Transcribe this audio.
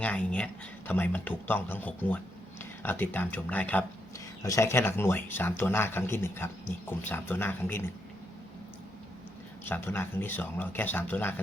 ง่ายๆอย่างเงี้ยทำไมมันถูกต้องทั้ง 6 งวด เอาติดตามชมได้ครับ เราใช้แค่หลักหน่วย 3 ตัวหน้าครั้งที่ 1 ครับนี่กลุ่ม 3 ตัวหน้าครั้งที่ 1 3 ตัวหน้าครั้งที่ 2 เราแค่ 3 ตัวหน้าครั้ง